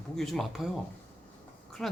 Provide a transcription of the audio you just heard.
목이 요즘 아파요. 큰일.